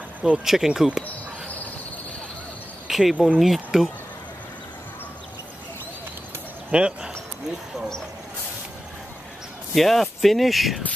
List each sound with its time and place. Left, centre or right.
0.2 s speech: centre
2.9 s speech: centre
6.7 s speech: centre
9.8 s speech: centre